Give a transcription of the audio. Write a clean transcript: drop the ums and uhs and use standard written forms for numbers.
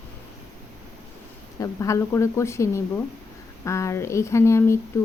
ভালো করে কষিয়ে নিব। আর এখানে আমি একটু